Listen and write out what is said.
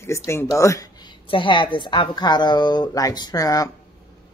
Steamboat to have this avocado, like shrimp.